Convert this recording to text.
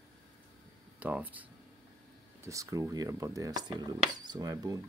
Toughed the screw here, but they are still loose. So I bought